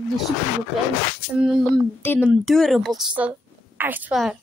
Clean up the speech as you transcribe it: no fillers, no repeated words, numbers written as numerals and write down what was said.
Die super veel pijn. En dan tegen een deuren botste. Echt waar.